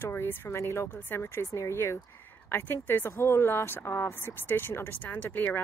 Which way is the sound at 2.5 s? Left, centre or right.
Left.